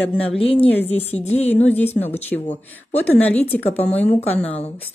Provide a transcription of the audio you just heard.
Обновления, здесь идеи, ну здесь много чего. Вот аналитика по моему каналу.